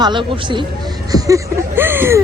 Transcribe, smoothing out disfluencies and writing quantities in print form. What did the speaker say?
ভালো করছি।